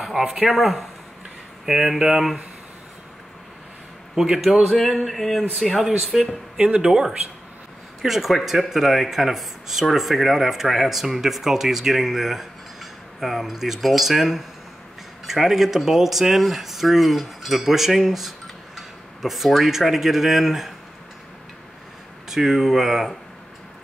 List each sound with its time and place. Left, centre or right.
0.2 s speech: centre
4.1 s a man's voice: centre
4.8 s speech: centre
6.6 s speech: right
6.9 s speech: centre
22.3 s speech: centre